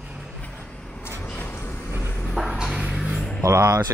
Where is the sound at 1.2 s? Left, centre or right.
Left.